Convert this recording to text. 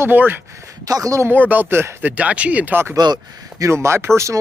Talk a little more about the duchy and talk about, you know, my personal